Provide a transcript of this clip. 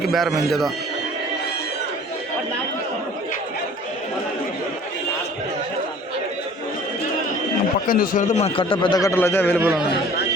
బేరం ఏం చేద్దాం. పక్కన చూసుకుంటే మన కట్ట పెద్ద కట్టలు అయితే అవైలబుల్ ఉన్నాయి.